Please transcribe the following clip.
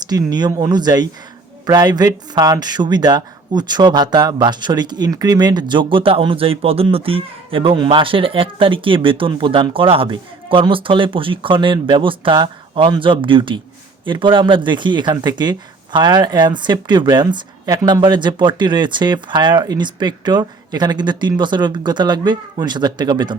নিয়ম অনুযায়ী provident fund সুবিধা, উৎসব ভাতা, বাৎসরিক ইনক্রিমেন্ট, যোগ্যতা অনুযায়ী পদোন্নতি এবং মাসের 1 তারিখে বেতন প্রদান করা হবে। কর্মস্থলে প্রশিক্ষণের ব্যবস্থা, on job duty. এরপরে আমরা দেখি এখান থেকে fire and safety branch. 1 নম্বরে যে পদটি রয়েছে ফায়ার ইন্সপেক্টর, এখানে কিন্তু 3 বছরের অভিজ্ঞতা লাগবে, 19,000 টাকা বেতন।